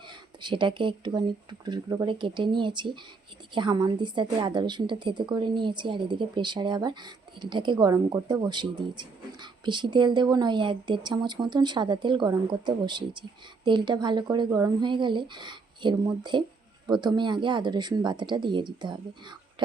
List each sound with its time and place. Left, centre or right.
0.1 s speech: centre